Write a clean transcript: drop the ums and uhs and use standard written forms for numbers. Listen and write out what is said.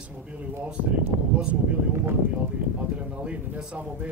Smo bili u Austriji, koliko god smo bili umorni, ali adrenalin, ne samo meni.